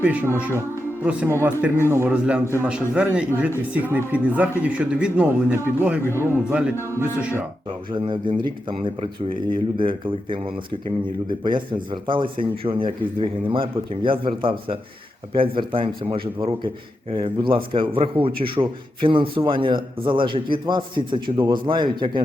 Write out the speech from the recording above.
Пишемо, що просимо вас терміново розглянути наше звернення і вжити всіх необхідних заходів щодо відновлення підлоги в ігровому залі ДЮСШ. Вже не один рік там не працює. І люди колективно, наскільки мені люди пояснюють, зверталися, нічого, ніяких здвигів немає. Потім я звертався, опять звертаємося майже 2 роки. Будь ласка, враховуючи, що фінансування залежить від вас, всі це чудово знають. Я,